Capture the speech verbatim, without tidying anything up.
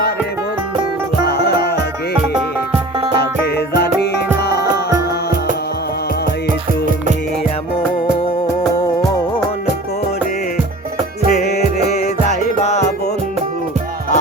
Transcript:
রে বন্ধু আগে আগে জানি না। তুমি এমন করে ছেড়ে যাইবা বন্ধু।